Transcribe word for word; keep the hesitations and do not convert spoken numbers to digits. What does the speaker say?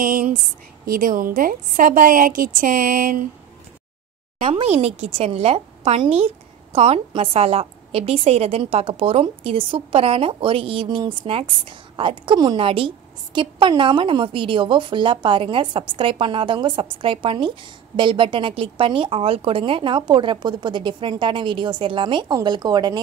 Friends, இது உங்கள் சபாயா kitchen. நம்ம இன்னைக்கு கிச்சனில் பன்னீர் கார்ன் மசாலா எப்படி செய்கிறதுன்னு பார்க்க போகிறோம். இது சூப்பரான ஒரு ஈவினிங் ஸ்நாக்ஸ். அதுக்கு முன்னாடி ஸ்கிப் பண்ணாமல் நம்ம வீடியோவை ஃபுல்லாக பாருங்கள். சப்ஸ்கிரைப் பண்ணாதவங்க சப்ஸ்கிரைப் பண்ணி பெல் பட்டனை கிளிக் பண்ணி ஆல் கொடுங்க. நான் போடுற புது புது டிஃப்ரெண்ட்டான வீடியோஸ் எல்லாமே உங்களுக்கு உடனே.